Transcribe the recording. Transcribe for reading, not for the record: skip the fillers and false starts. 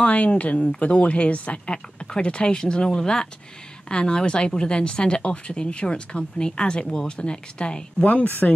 And with all his accreditations and all of that. And I was able to then send it off to the insurance company as it was the next day. One thing.